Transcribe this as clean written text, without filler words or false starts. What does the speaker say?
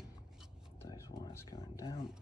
Those wires going down.